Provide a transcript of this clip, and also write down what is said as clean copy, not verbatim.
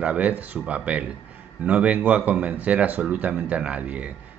Vez su papel. No vengo a convencer absolutamente a nadie.